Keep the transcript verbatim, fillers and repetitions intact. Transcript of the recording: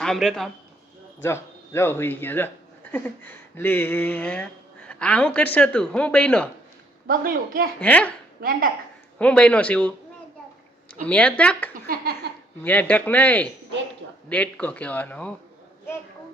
આમ રે તો આમ જો જો હુઈ ગયો જો. લે, આ શું કરશે તું? હું બૈનો? બગલું કે. હે? મેંઢક. હું બૈનો છે એવું? મેદક? મેઢક નહીં. ડેટક્યો. ડેટકો કહેવાનો હો.